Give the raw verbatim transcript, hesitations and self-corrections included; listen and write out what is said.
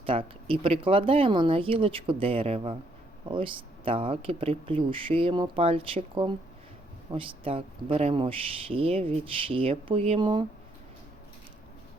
Так, і прикладаємо на гілочку дерева. Ось так, і приплющуємо пальчиком. Ось так. Беремо ще, відщепуємо.